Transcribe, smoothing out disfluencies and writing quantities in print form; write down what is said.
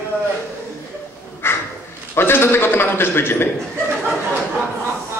Chociaż do tego tematu też dojdziemy.